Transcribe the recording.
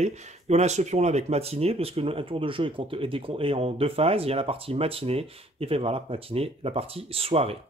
Et on a ce pion-là avec matinée, parce qu'un tour de jeu est en deux phases. Il y a la partie matinée et puis voilà, la matinée, la partie soirée.